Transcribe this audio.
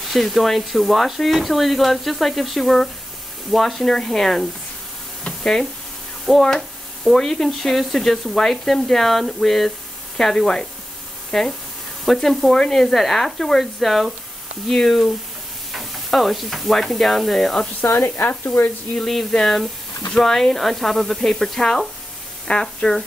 She's going to wash her utility gloves just like if she were washing her hands, okay? Or you can choose to just wipe them down with CaviWipe, okay? What's important is that afterwards, though, you, oh, she's wiping down the ultrasonic. Afterwards, you leave them drying on top of a paper towel after